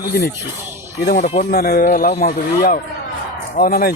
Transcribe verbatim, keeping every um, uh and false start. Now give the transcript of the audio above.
ನಿಕ್ಕು ಇದು ಮಟ್ಟ ಪೊನ್ನನ ಲವ್ ಮಾಡ್ತದೆ ಯಾವ ಅವ ನನ್ನ.